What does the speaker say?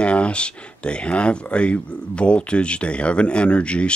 Mass, they have a voltage, they have an energy.